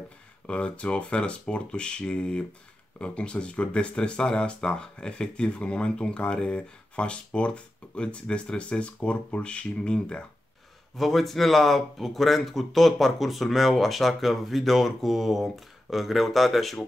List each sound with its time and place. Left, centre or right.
0.5 s speech: left
11.0 s speech: centre